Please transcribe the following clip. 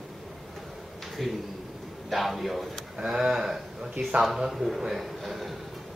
ขึ้น ดาวเดียว เมื่อกี้ซ้ำท่อนฮุกเลย